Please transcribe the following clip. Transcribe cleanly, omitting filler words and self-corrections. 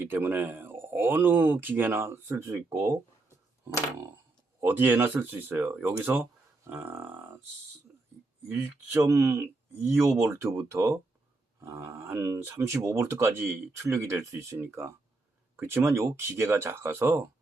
때문에 어느 기계나 쓸 수 있고 어디에나 쓸 수 있어요. 여기서 1.25V부터 한 35V까지 출력이 될 수 있으니까. 그렇지만 요 기계가 작아서.